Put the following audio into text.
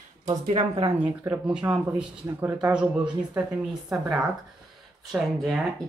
Pozbieram pranie, które musiałam powiesić na korytarzu, bo już niestety miejsca brak wszędzie. I